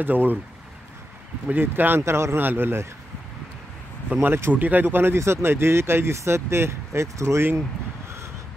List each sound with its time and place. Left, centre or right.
0.0 s a man's voice: right
1.5 s a man's voice: right
2.0 s speech: right
2.3 s a man's voice: right
4.1 s a man's voice: right